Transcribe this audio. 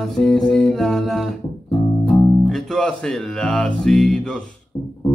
Si, si, la, la. Esto hace la, si, dos.